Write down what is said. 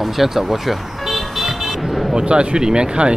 我们先走过去，我再去里面看一。